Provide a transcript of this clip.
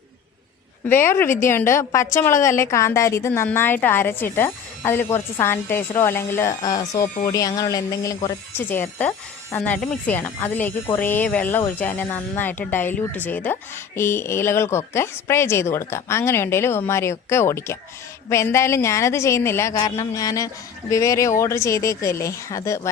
വേറൊരു വിദ്യയുണ്ട്. പച്ചമുളക് അല്ലെ കാന്താരി ഇത് നന്നായിട്ട് അരച്ചിട്ട് അതിൽ കുറച്ച് സാനിറ്റൈസറോ അല്ലെങ്കിൽ സോപ്പ് പൊടി അങ്ങനെയുള്ള എന്തെങ്കിലും കുറച്ച് ചേർത്ത് നന്നായിട്ട് മിക്സ് ചെയ്യണം. അതിലേക്ക് കുറേ വെള്ളം ഒഴിച്ച് അതിനെ നന്നായിട്ട് ഡൈല്യൂട്ട് ചെയ്ത് ഈ ഇലകൾക്കൊക്കെ സ്പ്രേ ചെയ്ത് കൊടുക്കാം. അങ്ങനെയുണ്ടെങ്കിൽ ഇവന്മാരെയൊക്കെ ഓടിക്കാം. ഇപ്പോൾ എന്തായാലും ഞാനത് ചെയ്യുന്നില്ല, കാരണം ഞാൻ ബിവേറിയ ഓർഡർ ചെയ്തേക്കല്ലേ, അത്.